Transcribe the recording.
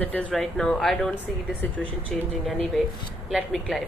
It is right now. I don't see the situation changing anyway. Let me clarify.